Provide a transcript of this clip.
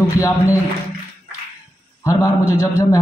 कि आपने हर बार मुझे जब जब मैं।